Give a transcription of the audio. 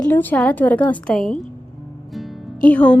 చాలా త్వరగా వస్తాయి. ఈ హోమ్.